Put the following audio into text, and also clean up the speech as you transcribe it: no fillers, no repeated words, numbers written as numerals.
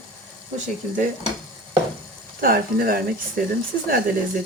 Bu şekilde tarifini vermek istedim. Sizler de lezzetli.